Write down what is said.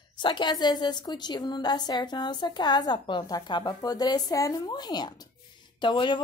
Só que às vezes esse cultivo não dá certo na nossa casa, a planta acaba apodrecendo e morrendo. Então hoje eu vou